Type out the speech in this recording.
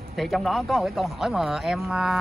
Thì trong đó có một cái câu hỏi mà em.